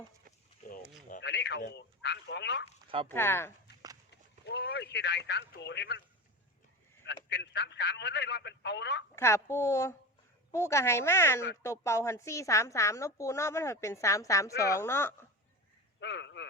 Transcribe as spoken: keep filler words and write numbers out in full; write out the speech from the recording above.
โอ้ ตอนนี้เขาสามสองเนาะ ครับผม ค่ะ โอ้ยเสียดายสามตัวนี่มันอันเป็นสามสามหมดเลยเนาะเป็นเป่าเนาะ ค่ะ ปูปูกับไหมาอันตัวเป่าหันสี่สามสามเนาะปูเนาะมันหันเป็นสามสามสองเนาะ เออเออ